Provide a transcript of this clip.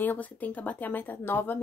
Amanhã você tenta bater a meta novamente.